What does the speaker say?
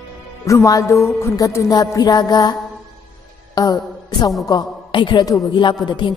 ꯔꯨꯃꯥꯜꯗꯨ ꯈꯨꯟꯒꯠꯇꯨꯅ ꯄꯤꯔꯛꯑꯒ, "ꯁꯥꯎꯅꯨꯀꯣ, ꯑꯩ ꯈꯔ ꯊꯨꯕꯒꯤ ꯂꯥꯛꯄꯗ ꯊꯦꯡ"